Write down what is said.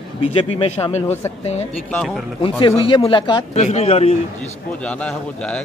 BJP में शामिल हो सकते हैं, उनसे हुई है मुलाकात? नहीं जा रही है। जिसको जाना है वो जाएगा।